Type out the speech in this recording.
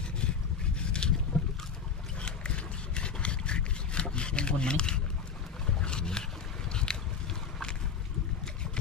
Ungkon man eh.